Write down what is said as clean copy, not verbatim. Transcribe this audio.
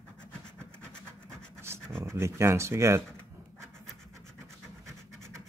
So the chance we get.